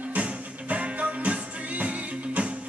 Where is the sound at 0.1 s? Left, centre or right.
Right.